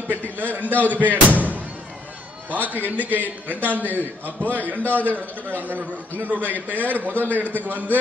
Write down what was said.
பெட்டியில ரெண்டாவது பெயர், வாக்கு எண்ணிக்கை 2ஆம் தேதி. அப்போ இரண்டாவது இடத்துல அண்ணனுடைய பெயர் முதல் இடத்துக்கு வந்து.